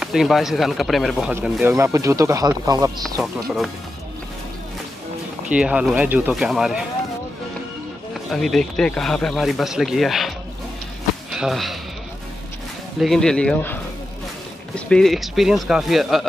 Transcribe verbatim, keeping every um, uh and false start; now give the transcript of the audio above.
लेकिन बारिश के कारण कपड़े मेरे बहुत गंदे हो। मैं आपको जूतों का हाल दिखाऊंगा, आप शौक में पड़ोगे कि ये हाल हुआ है जूतों के हमारे। अभी देखते हैं कहाँ पे हमारी बस लगी है। हाँ, लेकिन रियली इस पे एक्सपीरियंस काफ़ी।